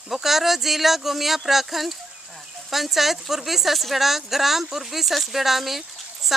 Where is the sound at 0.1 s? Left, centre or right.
Centre.